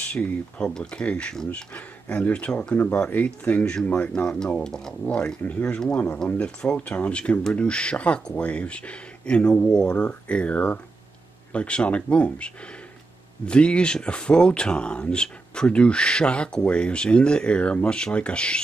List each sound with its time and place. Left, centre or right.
0.1 s speech: centre
1.3 s speech: centre
1.7 s speech: left
3.3 s speech: left
4.6 s speech: centre
5.0 s speech: left